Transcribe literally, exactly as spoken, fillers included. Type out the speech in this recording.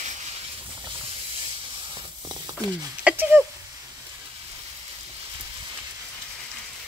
음, 아, 뜨거!